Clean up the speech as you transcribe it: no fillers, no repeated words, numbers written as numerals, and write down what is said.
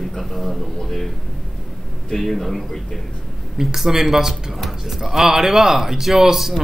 り方のモデルっていうのはうまくいってるんですか？ Mixed membership の話ですか？あ、あれは一応その